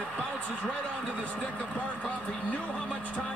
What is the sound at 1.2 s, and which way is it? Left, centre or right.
Speech, left.